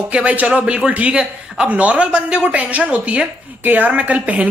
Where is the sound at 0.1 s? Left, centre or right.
Right.